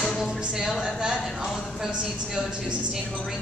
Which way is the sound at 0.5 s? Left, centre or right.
Centre.